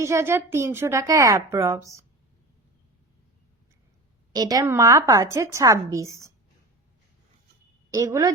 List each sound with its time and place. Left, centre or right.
0.0 s a woman's voice: centre
4.3 s a woman's voice: centre
7.9 s a woman's voice: centre